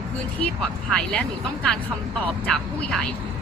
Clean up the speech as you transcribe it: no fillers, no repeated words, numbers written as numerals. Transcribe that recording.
พื้นที่ปลอดภัยและหนูต้องการคำตอบจากผู้ใหญ่